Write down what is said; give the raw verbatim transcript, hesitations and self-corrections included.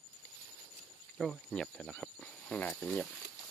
โอ้เงียบแต่ละครับข้างหน้าก็เงียบ